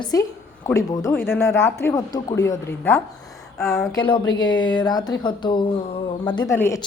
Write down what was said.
ಕುಡಿಬೋದು. ಇದನ್ನು ರಾತ್ರಿ ಹೊತ್ತು ಕುಡಿಯೋದ್ರಿಂದ ಕೆಲವೊಬ್ಬರಿಗೆ ರಾತ್ರಿ ಹೊತ್ತು ಮಧ್ಯದಲ್ಲಿ.